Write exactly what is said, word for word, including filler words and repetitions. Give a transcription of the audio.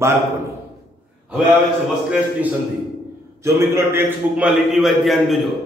બાલ્કોની. હવે આવે છે વસલેસની સંધિ. જો મિત્રો, ટેક્સ્ટ બુકમાં લીટી વાઇઝ ધ્યાન દેજો.